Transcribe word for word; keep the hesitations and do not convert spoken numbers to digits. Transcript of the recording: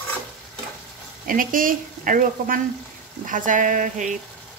এনেকেই আৰু অকণমান ভাজাৰ হেৰি।